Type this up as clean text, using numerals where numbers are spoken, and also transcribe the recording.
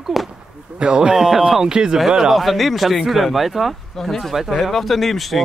Gut. Ja, oh, das war ein Käseböller. Da hätten wir aber auch daneben stehen Kannst du denn weiter? Kannst du weiter? Da hätten wir auch daneben stehen.